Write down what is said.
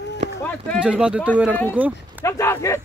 जज्बा देते हुए लड़कों को।